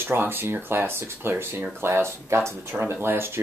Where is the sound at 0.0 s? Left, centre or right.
Right.